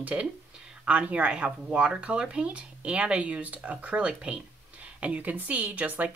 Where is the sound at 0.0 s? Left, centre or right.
Centre.